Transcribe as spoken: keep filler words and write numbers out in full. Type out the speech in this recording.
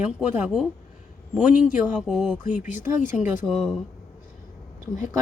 연꽃하고 모닝디어하고 거의 비슷하게 생겨서 좀 헷갈려.